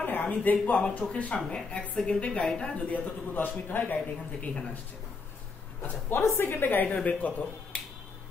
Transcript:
মানে আমি দেখবো আমার চোখের সামনে এক সেকেন্ডে গাড়িটা যদি এতটুকু 10 মিটার হয়, গাড়িটা এখান থেকে এখানে আসছে। আচ্ছা, পরের সেকেন্ডে গাড়িটার বেগ কত?